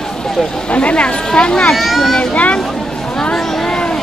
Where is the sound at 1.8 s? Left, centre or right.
Centre.